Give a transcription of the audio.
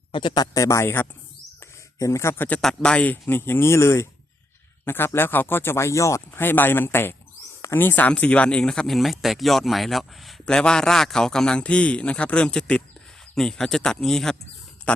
เขาจะตัดแต่ใบครับ เห็นไหมครับ เขาจะตัดใบนี่อย่างนี้เลย นะครับ แล้วเขาก็จะไว้ยอดให้ใบมันแตก อันนี้3-4วันเองนะครับ เห็นไหมแตกยอดใหม่แล้ว แปลว่ารากเขากำลังที่นะครับ เริ่มจะติด นี่เขาจะตัดงี้ครับ ตัด